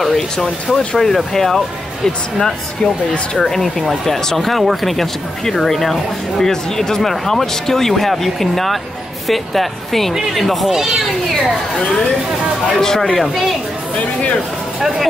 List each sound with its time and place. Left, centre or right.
0.0 s speech: centre
10.7 s speech: centre
12.8 s speech: centre